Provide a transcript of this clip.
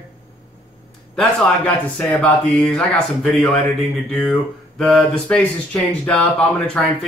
That's all I've got to say about these. I got some video editing to do. The space has changed up. I'm going to try and